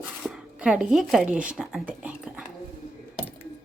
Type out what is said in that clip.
కడిగి కట్ చేసిన అంతే ఇంకా.